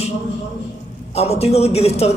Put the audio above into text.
Amottú inore giriftar.